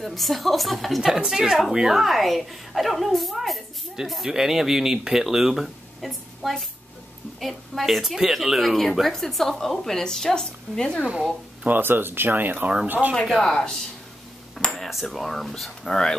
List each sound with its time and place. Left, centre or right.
0.0 s a woman's voice: centre
11.6 s speech: right
13.3 s a woman's voice: centre
14.8 s a woman's voice: centre